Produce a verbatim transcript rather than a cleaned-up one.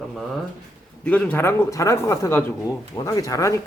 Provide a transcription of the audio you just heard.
잠깐만. 네가 좀 잘한 거 잘할 것 같아가지고. 워낙에 잘하니까.